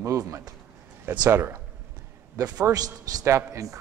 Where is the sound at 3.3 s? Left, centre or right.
Right.